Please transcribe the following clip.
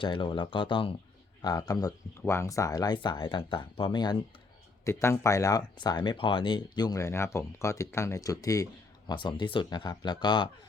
Gyro แล้วก็ต้อง กำหนดวางสายไล่สายต่างๆ เพราะไม่งั้น ติดตั้งไปแล้วสายไม่พอนี่ยุ่งเลยนะครับผมก็ติดตั้งในจุดที่เหมาะสมที่สุดนะครับ แล้วก็